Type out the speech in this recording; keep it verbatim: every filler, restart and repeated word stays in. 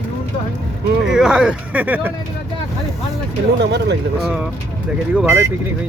নুন আমারও লাগলো বেশি। দেখ, এদিকেও ভালোই পিকনিক।